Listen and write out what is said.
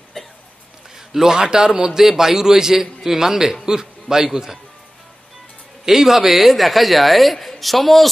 লোহাটার মধ্যে বায়ু রয়েছে, তুমি মানবে? বায়ু কোথায়? এইভাবে দেখা যায় সমস্ত।